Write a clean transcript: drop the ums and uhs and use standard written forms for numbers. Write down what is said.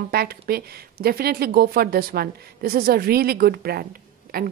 Compact पे definitely go for this one. This is a really good brand and.